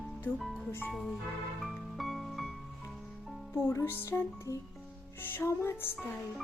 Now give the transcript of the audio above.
দুঃখ সই। পুরুষতান্ত্রিক সমাজ তাই।